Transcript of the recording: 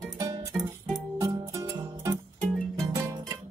(no speech)